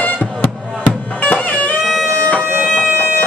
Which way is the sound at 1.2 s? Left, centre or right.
Left.